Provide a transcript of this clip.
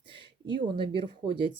І у набір входять